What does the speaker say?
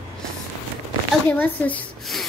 Okay, what's this?